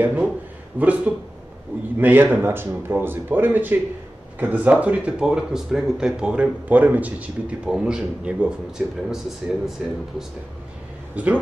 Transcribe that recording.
Jednu vrstu, na jedan način vam prolazi poremećaj, kada zatvorite povratnu spregu, taj poremećaj će biti pomnožen, njegova funkcija prenosa sa 1 sa 1 plus t. S druge